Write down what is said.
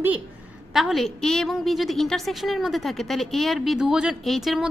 B. তাহলে এ এবং B যদি ইন্টারসেকশনের মধ্যে থাকে, তাহলে এ আর বি দুজন এইচ এর মধ্যে।